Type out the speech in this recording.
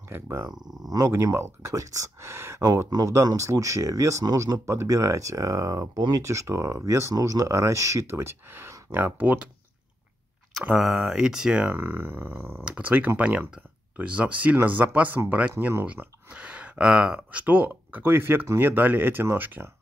Как бы много не мало, как говорится. Вот. Но в данном случае вес нужно подбирать. Помните, что вес нужно рассчитывать под свои компоненты. То есть сильно с запасом брать не нужно. Какой эффект мне дали эти ножки?